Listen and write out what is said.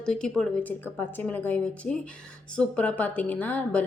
தூக்கி போட்டு வச்சுருக்க பச்சை மிளகாய் வச்சு சூப்பராக பார்த்தீங்கன்னா.